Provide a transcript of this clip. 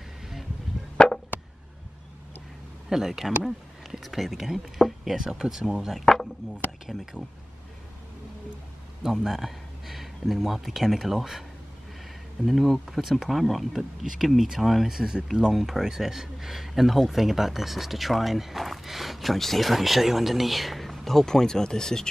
Hello camera, let's play the game. Yes, I'll put some more of that chemical on that, and then wipe the chemical off, and then we'll put some primer on. But just give me time, this is a long process, and the whole thing about this is to try and see if I can show you underneath. The whole point about this is